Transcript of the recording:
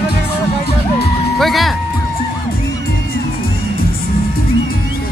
खोइ कहाँ?